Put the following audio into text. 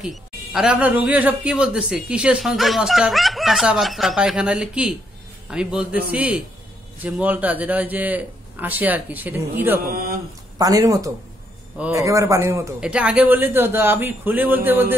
কি? আরে আপনার রোগী সব কি বলতেছে? কিসের সঞ্চল মাস্টার কাঁচা পায়খানা হলে কি? আমি বলতেছি যে মলটা যেটা ওই যে আসে আর কি, সেটা কি রকম? পানির মতো, একেবারে পানির মতো। এটা আগে বললে তো হতো, আমি খুলে বলতে বলতে।